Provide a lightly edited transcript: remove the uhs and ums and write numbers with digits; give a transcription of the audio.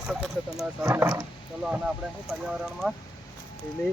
શકો છો તમે સામે. ચલો, આને આપણે શું પર્યાવરણમાં થેલી.